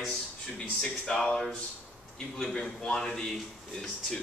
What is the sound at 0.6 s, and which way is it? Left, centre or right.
A man's voice, centre.